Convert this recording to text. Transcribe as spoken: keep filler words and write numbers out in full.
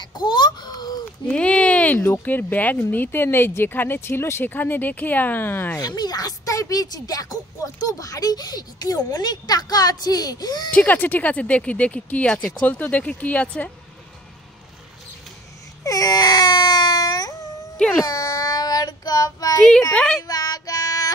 দেখো। এই লোকের ব্যাগ নিতে নেই, যেখানে ছিল সেখানে রেখে আয়। আমি রাস্তায় পেয়েছি, দেখো কত ভারী, এতে অনেক টাকা আছে। ঠিক আছে ঠিক আছে, দেখি দেখি কি আছে, খোল তো দেখি কি আছে। কি হলো? আমার কপাল কি এটা? বাঁকা।